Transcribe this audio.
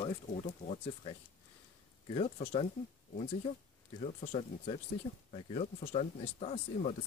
Läuft oder rotzefrech. Gehört, verstanden, unsicher. Gehört, verstanden, selbstsicher. Bei gehört und verstanden ist das immer das.